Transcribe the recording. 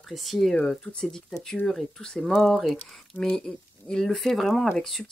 Apprécier toutes ces dictatures et tous ces morts, mais il le fait vraiment avec subtilité.